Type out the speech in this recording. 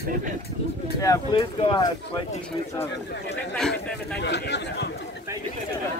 Yeah, please go ahead, play King B7.